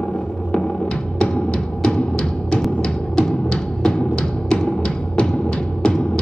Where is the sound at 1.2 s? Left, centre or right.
Left.